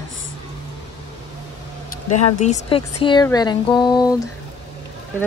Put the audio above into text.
They have these picks here, red and gold. They look